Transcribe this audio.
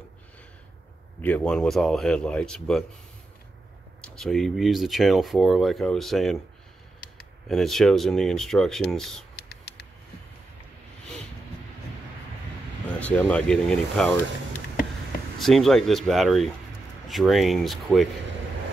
Get one with all headlights. But so you use the channel 4, like I was saying, and it shows in the instructions. See, I'm not getting any power. Seems like this battery drains quick.